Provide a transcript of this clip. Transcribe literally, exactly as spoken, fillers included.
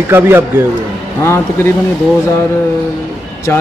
America भी आप गए हुए हैं? हाँ, तकरीबन ये दो हज़ार चार।